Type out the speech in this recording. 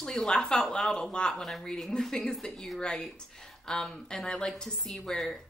Laugh out loud a lot when I'm reading the things that you write. And I like to see where